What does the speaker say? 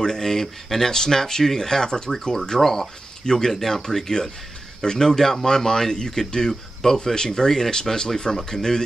To aim, and that snap shooting at half or three-quarter draw, you'll get it down pretty good. There's no doubt in my mind that you could do bowfishing very inexpensively from a canoe that